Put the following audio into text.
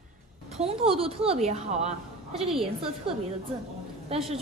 通透度特别好啊，它这个颜色特别的正，但是。